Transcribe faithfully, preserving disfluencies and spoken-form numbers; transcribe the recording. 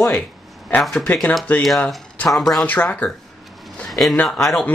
After picking up the uh, Tom Brown tracker. And not, I don't mean